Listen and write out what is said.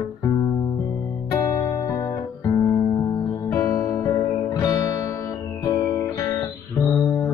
(no speech)